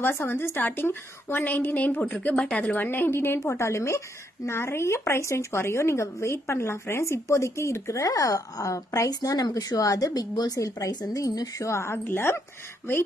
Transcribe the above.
அவாசா வந்து ஸ்டார்டிங் 199 போட்டிருக்கு. பட் அதில் 199 போட்டாலுமே நிறைய ப்ரைஸ் ரேஞ்ச் குறையும். நீங்கள் வெயிட் பண்ணலாம் ஃப்ரெண்ட்ஸ். இப்போதைக்கு இருக்கிற ப்ரைஸ் தான் நமக்கு ஷோ ஆகுது. பிக் போல் சேல் ப்ரைஸ் வந்து இன்னும் ஷோ ஆகல. வெயிட்.